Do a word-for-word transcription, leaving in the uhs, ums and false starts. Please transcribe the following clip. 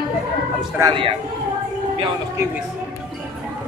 Australia. Mira los kiwis.